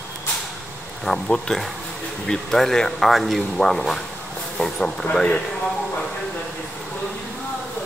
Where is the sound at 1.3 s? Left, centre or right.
Centre.